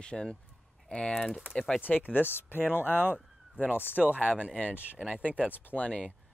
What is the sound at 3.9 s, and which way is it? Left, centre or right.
Speech, right.